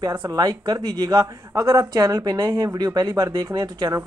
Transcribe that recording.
प्यार से लाइक कर दीजिएगा। अगर आप चैनल पे नए हैं, वीडियो पहली बार देख रहे हैं तो चैनल को